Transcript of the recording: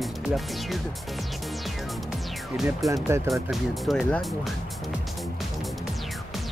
La piscina tiene planta de tratamiento del agua.